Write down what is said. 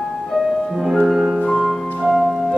(no speech)